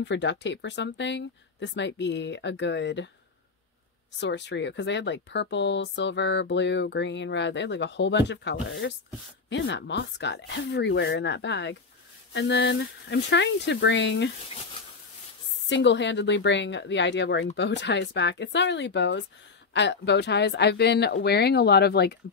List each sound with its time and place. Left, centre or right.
0.0 s speech: left
4.2 s speech: left
15.7 s a woman's voice: left